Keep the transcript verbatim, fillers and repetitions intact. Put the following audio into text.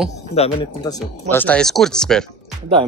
Da, am venit cu traseu. Asta e scurt, sper. Da.